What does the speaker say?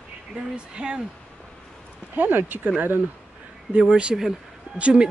There is hen. Hen or chicken, I don't know. They worship hen. Jumi.